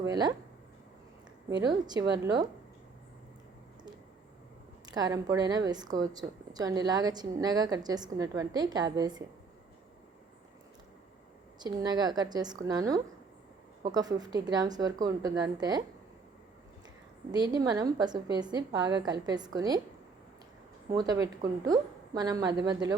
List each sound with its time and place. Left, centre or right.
0.0 s a woman's voice: centre
1.6 s a woman's voice: centre
4.9 s a woman's voice: centre
11.6 s a woman's voice: centre
17.3 s a woman's voice: centre
20.9 s a woman's voice: centre